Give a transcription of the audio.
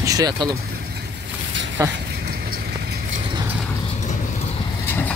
Şuraya atalım. Heh.